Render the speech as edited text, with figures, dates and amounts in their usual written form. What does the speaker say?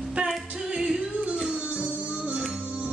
Back to you.